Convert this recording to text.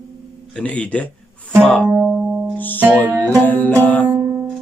نعيده: فا صول لا.